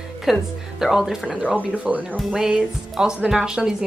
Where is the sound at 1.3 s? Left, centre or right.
Right.